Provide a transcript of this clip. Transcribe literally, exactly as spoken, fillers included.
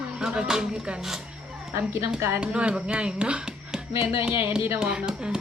เอาไปกินคือกัน ตามกินน้ำกัน หน่วยบักง่ายเนาะ แม่เนยใหญ่อันดีนะวอมเนาะ อืม.